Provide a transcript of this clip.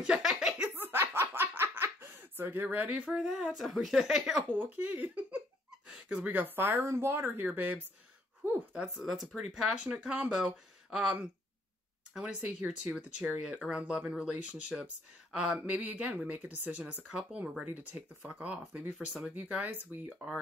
Okay? So get ready for that. Okay, okay. Because we got fire and water here, babes. Whew, that's a pretty passionate combo. I want to say here too with the Chariot around love and relationships. Maybe again, we make a decision as a couple and we're ready to take the fuck off. Maybe for some of you guys, we